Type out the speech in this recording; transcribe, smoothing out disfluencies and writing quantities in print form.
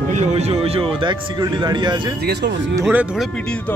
ওই যে দেখ সিকিউরিটি দাঁড়িয়ে আছে, জিজ্ঞেস করবো? ধরে ধরে পিটিয়ে দিতে।